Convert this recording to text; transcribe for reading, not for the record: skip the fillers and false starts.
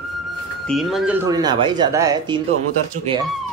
3 मंजिल थोड़ी ना भाई, ज्यादा है, 3 तो हम उतर चुके हैं।